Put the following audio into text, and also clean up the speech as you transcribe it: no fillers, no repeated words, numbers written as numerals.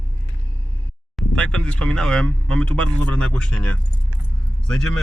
Tak jak prędzej wspominałem, mamy tu bardzo dobre nagłośnienie. Znajdziemy